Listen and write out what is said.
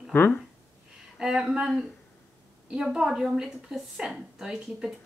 Men jag bad ju om lite presenter i klippet.